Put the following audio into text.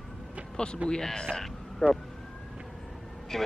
Possible yes.